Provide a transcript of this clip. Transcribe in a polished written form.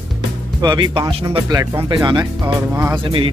तो अभी 5 number platform पे जाना है और वहाँ से मेरी।